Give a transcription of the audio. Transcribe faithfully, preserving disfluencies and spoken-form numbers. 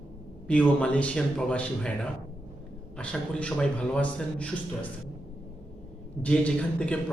প্রিয় মালয়েশিয়ান প্রবাসী ভাইরা, আশা করি সবাই ভালো আছেন, সুস্থ আছেন। যে যেখান থেকে।